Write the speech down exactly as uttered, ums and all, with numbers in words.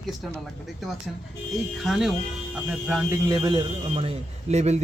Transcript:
Standard লাগবে। দেখতে পাচ্ছেন এইখানেও আপনার ব্র্যান্ডিং লেভেলের মানে লেভেল।